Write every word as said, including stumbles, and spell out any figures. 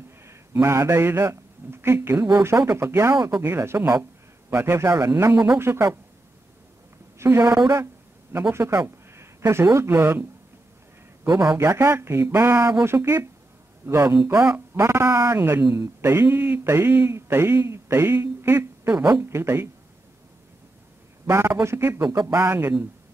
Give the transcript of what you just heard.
Mà đây đó, cái chữ vô số trong Phật giáo có nghĩa là số một, và theo sau là năm mươi mốt số không, số zero đó, năm mươi mốt số không. Theo sự ước lượng của một học giả khác thì ba vô số kiếp gồm có ba nghìn tỷ tỷ tỷ tỷ kiếp, tức là bốn chữ tỷ. Ba vô số kiếp gồm có ba nghìn.